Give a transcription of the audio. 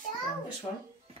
This one.